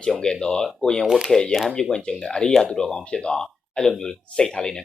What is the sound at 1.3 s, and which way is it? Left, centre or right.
Speech, centre.